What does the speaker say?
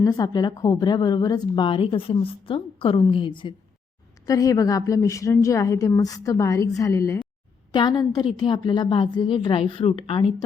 आपल्याला खोबऱ्याबरोबरच बारीक असे मस्त करून घ्यायचे. तर हे बघा, आपलं मिश्रण जे आहे ते मस्त बारीक झालेलं आहे. त्यानंतर इथे आपल्याला भाजलेले ड्रायफ्रूट आणि